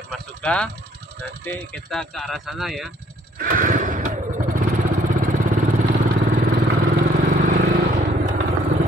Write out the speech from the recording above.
Masuka, nanti kita ke arah sana ya.